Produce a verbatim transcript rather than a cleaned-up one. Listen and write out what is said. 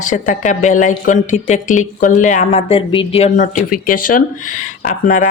পাশে থাকা bell আইকনটিতে click করলে আমাদের ভিডিও নোটিফিকেশন আপনারা।